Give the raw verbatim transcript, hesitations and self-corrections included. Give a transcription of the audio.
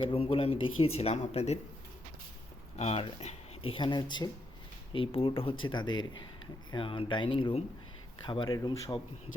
রুমগুলো আমি দেখিয়েছিলাম আপনাদের। আর এখানে হচ্ছে এই পুরোটা হচ্ছে তাদের ডাইনিং রুম, খাবারের রুম সব।